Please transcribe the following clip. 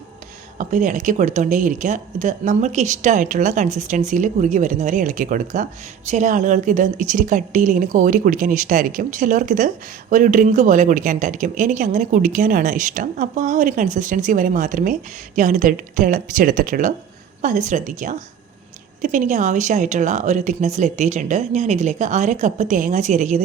അപ്പോൾ ഇത് ഇളക്കി കൊടുത്തോണ്ടേ ഇരിക്കുക. ഇത് നമ്മൾക്ക് ഇഷ്ടമായിട്ടുള്ള കൺസിസ്റ്റൻസിയിൽ കുറുകി വരുന്നവരെ ഇളക്കി കൊടുക്കുക. ചില ആളുകൾക്ക് ഇത് ഇച്ചിരി കട്ടിയിൽ ഇങ്ങനെ കോരി കുടിക്കാൻ ഇഷ്ടമായിരിക്കും. ചിലർക്കിത് ഒരു ഡ്രിങ്ക് പോലെ കുടിക്കാനായിട്ടായിരിക്കും. എനിക്കങ്ങനെ കുടിക്കാനാണ് ഇഷ്ടം. അപ്പോൾ ആ ഒരു കൺസിസ്റ്റൻസി വരെ മാത്രമേ ഞാനിത് തിളപ്പിച്ചെടുത്തിട്ടുള്ളൂ. അപ്പോൾ അത് ശ്രദ്ധിക്കുക. ഇതിപ്പോൾ എനിക്ക് ആവശ്യമായിട്ടുള്ള ഒരു തിക്നെസ്സിൽ എത്തിയിട്ടുണ്ട്. ഞാനിതിലേക്ക് അര കപ്പ് തേങ്ങ ചിരകിയത്.